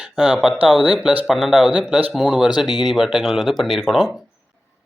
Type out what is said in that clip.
10வது ப்ளஸ் 12வது ப்ளஸ் 3 வருஷம் டிகிரி பட்டங்கள் வந்து பண்ணியிருக்கணும்.